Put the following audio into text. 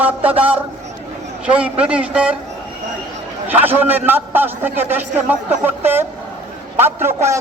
বাপদাদার সেই ব্রিটিশদের শাসনের নাগপাশ থেকে দেশকে মুক্ত করতে মাত্র কয়েক।